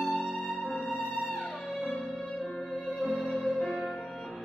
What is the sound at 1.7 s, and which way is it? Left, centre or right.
Music, left.